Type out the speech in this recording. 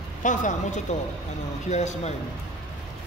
パンさん、もうちょっと左足前に。